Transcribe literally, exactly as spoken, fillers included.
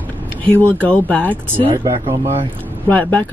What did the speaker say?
He will go back to Right back on my right back.